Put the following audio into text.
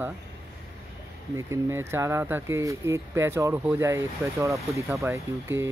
लेकिन मैं चाह रहा था कि एक पैच और हो जाए, एक पैच और आपको दिखा पाए, क्योंकि।